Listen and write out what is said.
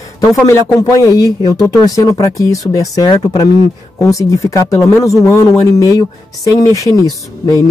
Então, família, acompanha aí. Eu tô torcendo para que isso dê certo, para mim conseguir ficar pelo menos um ano, um ano e meio sem mexer nisso, né?